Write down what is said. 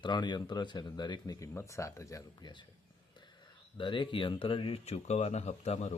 ત્રણ યંત્ર છે અને દરેકની કિંમત 7,000 રૂપિયા છે. દરેક યંત્ર દીઠ ચૂકવવાના હપ્તામાં.